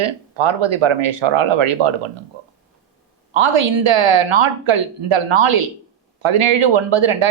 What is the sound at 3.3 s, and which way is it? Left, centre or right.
Speech, right.